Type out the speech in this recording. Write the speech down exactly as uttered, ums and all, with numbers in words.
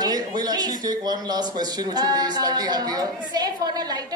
We, we'll actually take one last question, which will be slightly happier. Safe on a lighter.